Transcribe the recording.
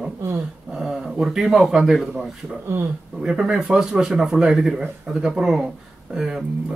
ஒரு டீமா உட்காந்து எழுதணும். ஆக்சுவலா எப்பவுமே ஃபர்ஸ்ட் வெர்ஷன் நான் ஃபுல்லா எழுதிடுவேன். அதுக்கப்புறம்.